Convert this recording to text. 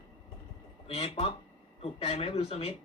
เป็นไงป๊อปถูกใจไหมวิลสมิธ